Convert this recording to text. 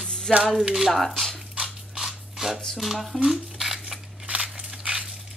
Salat dazu machen.